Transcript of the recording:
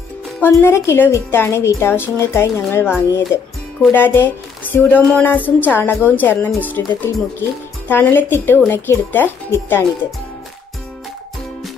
1.5 kilo വിത്താണ് വീട്ടാവശ്യങ്ങൾക്കായി ഞങ്ങൾ വാങ്ങിയത്. കൂടാതെ സ്യൂഡോമോണാസും ചാണകവും ചേർന്ന മിശ്രിതത്തിൽ മുക്കി തണലത്തിട്ട് ഉണക്കിയെടുത്ത വിത്താണിത്.